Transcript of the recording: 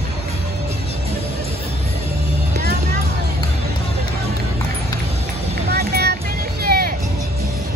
Come on, Matt, finish it.